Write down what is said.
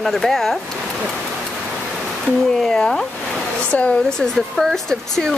Another bath. Yeah. So this is the first of two